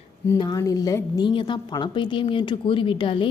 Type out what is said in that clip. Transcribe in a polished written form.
நான் இல்லை, நீங்கள் தான் பணப்பைத்தியம் என்று கூறிவிட்டாலே.